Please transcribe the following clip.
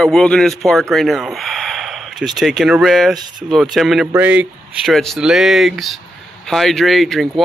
At Wilderness Park right now. Just taking a rest, a little 10-minute break, stretch the legs, hydrate, drink water.